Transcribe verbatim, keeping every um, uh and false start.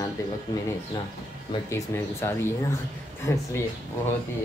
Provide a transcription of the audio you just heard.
बनाते वक्त मैंने इतना मिट्टी इसमें घुसा दी है ना, तो इसलिए बहुत ही।